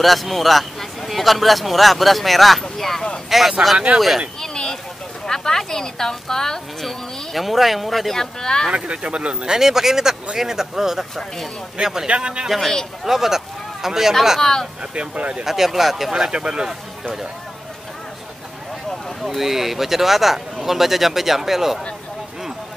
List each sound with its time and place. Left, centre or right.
0.0 s a woman's voice: centre
3.3 s speech: centre
4.4 s a sound: centre
5.2 s a woman's voice: centre
8.2 s a woman's voice: centre
8.7 s speech: right
9.6 s speech: centre
12.1 s speech: right
12.4 s speech: centre
14.4 s a woman's voice: centre
14.8 s speech: right
15.4 s speech: centre; by 16.6 s right
19.2 s speech: centre